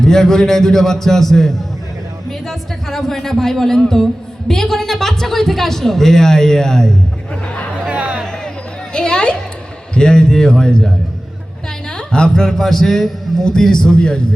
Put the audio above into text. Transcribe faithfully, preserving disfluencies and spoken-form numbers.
বিয়া করি নাই, দুইটা বাচ্চা আছে। মেজাজটা খারাপ হয় না ভাই বলেন তো? বিয়ে করে না বাচ্চা কই থেকে আসলো? AI AI. AI? AI দিয়ে হয়ে যায়। তাই না? আপনার পাশে মোদির ছবি আসবে।